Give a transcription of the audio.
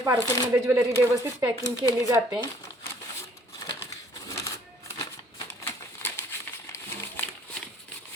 पार्सलमध्ये ज्वेलरी व्यवस्थित पॅकिंग केली जाते.